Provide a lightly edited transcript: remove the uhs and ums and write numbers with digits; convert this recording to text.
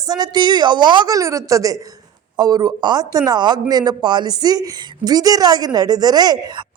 ಪ್ರಸನ್ನತೆಯು ಯಾವಾಗಲೂ ಇರುತ್ತದೆ. ಅವರು ಆತನ ಆಜ್ಞೆಯನ್ನು ಪಾಲಿಸಿ ವಿಧೇಯರಾಗಿ ನಡೆದರೆ.